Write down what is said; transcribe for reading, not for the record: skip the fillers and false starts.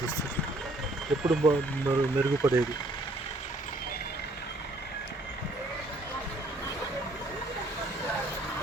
దుస్థితి ఎప్పుడు మెరుగుపడేది?